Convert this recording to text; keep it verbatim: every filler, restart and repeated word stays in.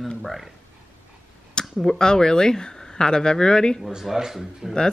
In the bracket. Oh, really? Out of everybody? Was last week too. That's